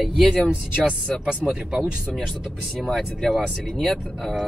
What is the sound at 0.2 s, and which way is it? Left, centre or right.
Speech, centre.